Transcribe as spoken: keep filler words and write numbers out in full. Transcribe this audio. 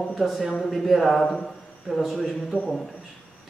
Está sendo liberado pelas suas mitocôndrias.